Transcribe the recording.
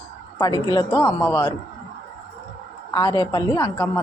పడికిలతో అమ్మవారు ఆరేపల్లి అంకమ్మ.